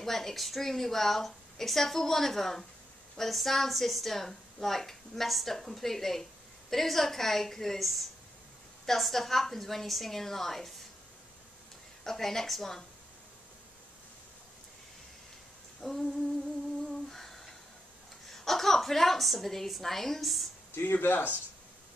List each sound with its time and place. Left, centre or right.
0.0 s a woman's voice: centre
12.0 s a woman's voice: centre
15.8 s a woman's voice: centre
17.1 s a sound: centre
18.3 s a woman's voice: centre
20.7 s speech: left